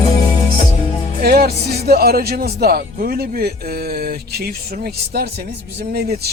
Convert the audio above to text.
Eğer siz de aracınızda böyle bir keyif sürmek isterseniz bizimle iletişim